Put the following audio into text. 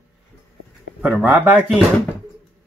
Put them right back in.